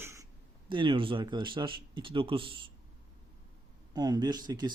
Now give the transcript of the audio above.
Deniyoruz arkadaşlar. 2 9 11 8.